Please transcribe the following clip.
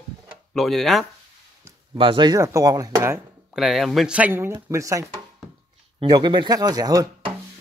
Độ nhận áp và dây rất là to này. Đấy, cái này em bên xanh nhá, bên xanh. Nhiều cái bên khác nó rẻ hơn.